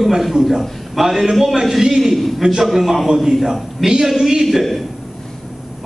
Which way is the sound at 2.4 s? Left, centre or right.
Centre.